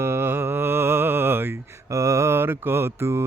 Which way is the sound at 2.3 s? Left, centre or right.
Right.